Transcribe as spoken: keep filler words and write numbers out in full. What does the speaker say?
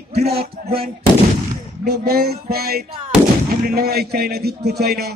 Do not want no more fight. আমরা লড়াই চাই না, যুদ্ধ চাই না।